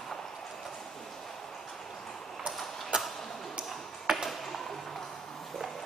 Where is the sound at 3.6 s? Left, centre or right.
Centre.